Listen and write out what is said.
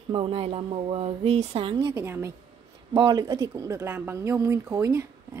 Màu này là màu ghi sáng nha cả nhà mình. Bo lửa thì cũng được làm bằng nhôm nguyên khối nhá.